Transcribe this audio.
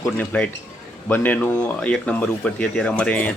રાજકોટની ફ્લાઇટ બંનેનું એક નંબર ઉપરથી અત્યારે અમારે.